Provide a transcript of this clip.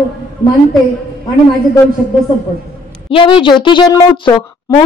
मानते आणि माझे दोन शब्द संपवते. यावेळी ज्योती जन्मोत्सव.